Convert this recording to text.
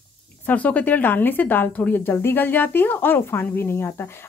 सरसों के तेल डालने से दाल थोड़ी जल्दी गल जाती है और उफान भी नहीं आता।